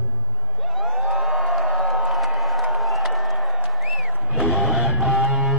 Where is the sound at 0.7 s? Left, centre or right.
Centre.